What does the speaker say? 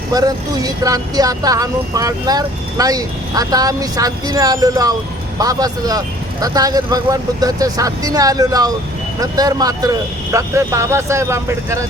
परंतु ही क्रांती आता हाणून पाडणार नाही. आता आम्ही शांतीने आलेलो आहोत, बाबा तथागत भगवान बुद्धाच्या शांतीने आलेलो आहोत. नंतर मात्र डॉक्टर बाबासाहेब आंबेडकरांच्या.